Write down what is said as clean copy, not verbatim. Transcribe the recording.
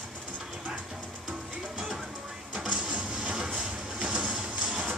Keep moving, Marine.